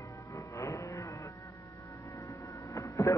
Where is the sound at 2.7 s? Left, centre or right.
Left.